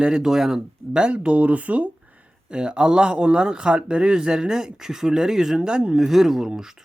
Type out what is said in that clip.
Doyanın bel doğrusu Allah onların kalpleri üzerine küfürleri yüzünden mühür vurmuştur.